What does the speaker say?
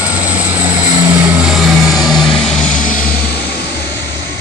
(no speech)